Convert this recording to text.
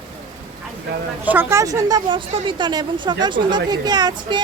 সকাল সন্ধ্যা বস্ত্রবিতান এবং সকাল সন্ধ্যা থেকে আজকে।